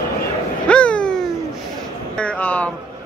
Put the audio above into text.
Woo!